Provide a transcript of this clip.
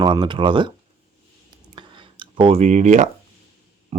വന്നിട്ടുള്ളത്. അപ്പോൾ വീഡിയോ.